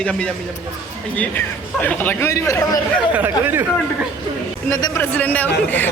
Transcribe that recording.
അതൊക്കെ വരും, അതൊക്കെ വരും. ഇന്നത്തെ പ്രസിഡന്റ് ആവും.